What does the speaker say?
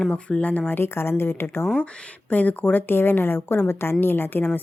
நம்ம ஃபுல்லாக அந்த மாதிரி கலந்து விட்டுட்டோம். இப்போ இது கூட தேவையான அளவுக்கு நம்ம தண்ணி எல்லாத்தையும் நம்ம.